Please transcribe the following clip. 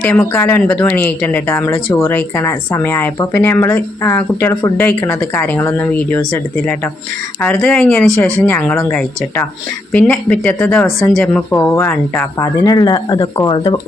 8:45 9 മണിയായിട്ടുണ്ട് കേട്ടോ. നമ്മൾ ചോറ് കഴിക്കണ സമയമായപ്പോൾ പിന്നെ നമ്മൾ കുട്ടികൾ ഫുഡ് കഴിക്കണത് കാര്യങ്ങളൊന്നും വീഡിയോസ് എടുത്തില്ല കേട്ടോ. അവരത് കഴിഞ്ഞതിന് ശേഷം ഞങ്ങളും കഴിച്ചിട്ടോ. പിന്നെ പിറ്റത്തെ ദിവസം ജമ്മ് പോവുകയാണ് കേട്ടോ. അപ്പോൾ അതിനുള്ള അതൊക്കെ ഓളത്.